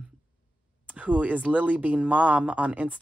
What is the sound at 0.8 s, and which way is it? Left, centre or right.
Speech, right.